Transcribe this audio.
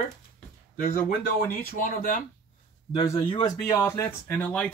There's a window in each one of them. There's a USB outlets and a light.